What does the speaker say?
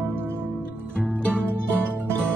(no speech)